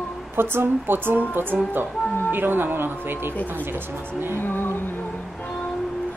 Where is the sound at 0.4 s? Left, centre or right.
Right.